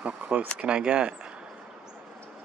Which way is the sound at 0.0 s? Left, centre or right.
Right.